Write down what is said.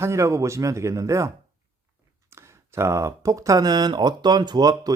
탄이라고 보시면 되겠는데요. 자, 폭탄은 어떤 조합도